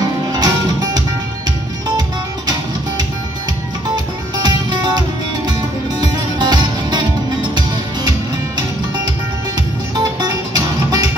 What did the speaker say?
(no speech)